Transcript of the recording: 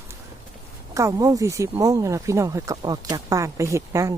9 โมงสิ 10 โมงนี่ล่ะพี่น้อง ข้อยก็ออกจากบ้านไปเฮ็ดงาน